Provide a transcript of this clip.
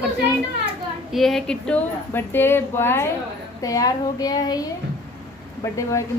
ये है Kittu, birthday boy तैयार हो गया है। ये बर्थडे बॉय।